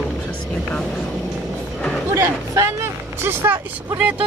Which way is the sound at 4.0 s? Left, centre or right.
Centre.